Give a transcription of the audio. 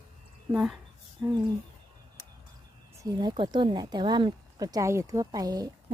นะ400กว่าต้นแหละ แต่ว่ามันกระจายอยู่ทั่วไป